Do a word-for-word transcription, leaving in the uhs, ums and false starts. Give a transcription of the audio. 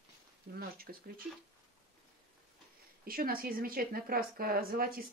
Немножечко исключить. Еще у нас есть замечательная краска золотистая.